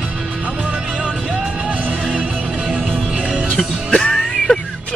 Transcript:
I wanna be on your screen.